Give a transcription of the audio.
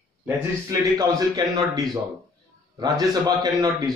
Legislative Council cannot dissolve. Rajya Sabha cannot dissolve.